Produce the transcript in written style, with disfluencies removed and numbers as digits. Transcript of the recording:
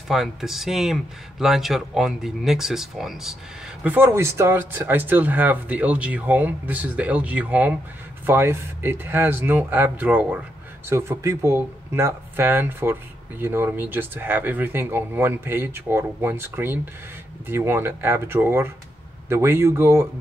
Find the same launcher on the Nexus phones. Before we start, I still have the LG Home. This is the LG Home 5. It has no app drawer. So for people not fan for, you know what I mean, just to have everything on one page or one screen, do you want an app drawer? The way you go